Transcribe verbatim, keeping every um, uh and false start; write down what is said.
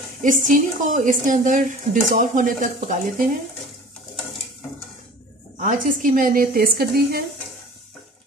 इस चीनी को इसके अंदर डिसॉल्व होने तक पका लेते हैं। आंच इसकी मैंने तेज कर दी है।